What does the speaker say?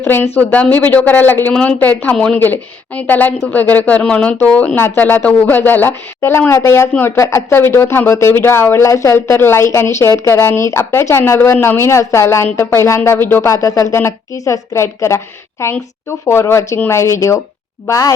फ्रेंड्ससुद्धा मी video करायला लागली म्हणून ते थांबवून गेले आणि त्याला वगैरे कर म्हणून तो नाचायला आता उभा झाला. चला मग, आता याच नोटवर आजचा व्हिडिओ थांबवते. व्हिडिओ आवडला असेल तर लाईक आणि शेअर करा आणि आपल्या चॅनलवर नवीन असाल आणि तर पहिल्यांदा व्हिडिओ पाहत असाल तर नक्की सबस्क्राईब करा. Thanks for watching my video. Bye.